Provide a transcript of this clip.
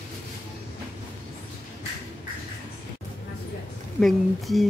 明治。